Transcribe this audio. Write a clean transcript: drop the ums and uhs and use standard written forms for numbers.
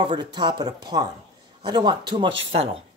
Cover the top of the parm. I don't want too much fennel.